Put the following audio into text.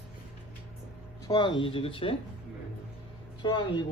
소항 2지, 그치? 네. 소항 2고.